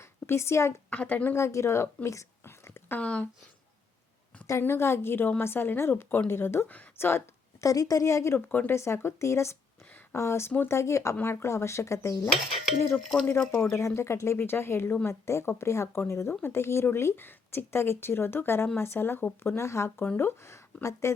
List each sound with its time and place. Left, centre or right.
0.0 s a sound: left
0.9 s speech: left
1.4 s speech: left
2.0 s whispering: left
3.0 s speech: centre
4.6 s speech: left
7.6 s a woman's voice: left
8.4 s speech: left
8.7 s a woman's voice: left
13.0 s speech: centre
13.5 s speech: left